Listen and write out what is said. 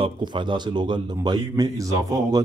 आपको फ़ायदा हासिल होगा, लंबाई में इजाफा होगा।